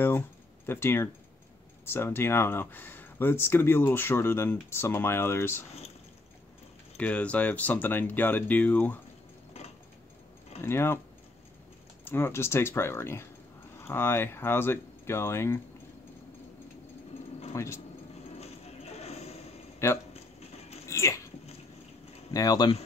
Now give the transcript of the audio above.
15 or 17, I don't know. But it's going to be a little shorter than some of my others, because I have something I gotta do. And yeah, well, it just takes priority. Hi, how's it going? Let me just... Yep. Yeah. Nailed him.